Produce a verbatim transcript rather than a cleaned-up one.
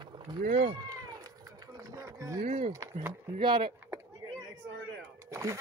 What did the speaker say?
Yeah. Yeah. You got it. You got an X R down.